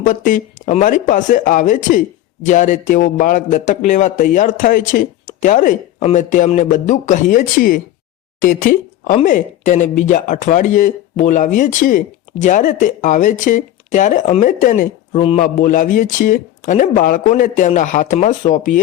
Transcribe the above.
દંપતી અમારી પાસે આવે છે. જ્યારે તેઓ બાળક દત્તક લેવા તૈયાર થાય છે, ત્યારે અમે તેમને બધું કહીએ છીએ. તેથી અમે તેને બીજા અઠવાડિયે બોલાવીએ છીએ. જ્યારે તે આવે છે, ત્યારે અમે તેને રૂમમાં બોલાવીએ છીએ અને બાળકોને તેમના હાથમાં સોંપીએ.